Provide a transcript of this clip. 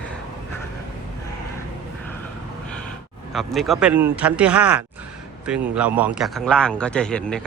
ครับนี่ก็เป็นชั้นที่ 5 ซึ่งเรามองจากข้างล่างก็จะเห็นนะ